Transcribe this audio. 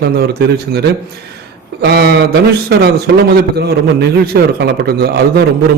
வந்து அவர் தெரிவிச்சிருந்தார். தனுஷ் சார் அதை சொல்லும் போதே பார்த்தீங்கன்னா ரொம்ப நெகிழ்ச்சியாக அவர் காணப்பட்டிருந்தது. அதுதான் ரொம்ப ரொம்ப.